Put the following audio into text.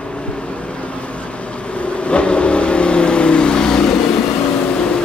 (no speech)